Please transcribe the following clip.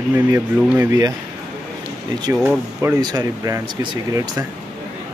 में भी है, ब्लू में भी है। नीचे और बड़ी सारी ब्रांड्स की सिगरेट्स हैं।